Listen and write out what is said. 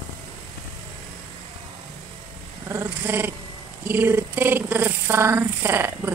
Looks like you would think the sunset would.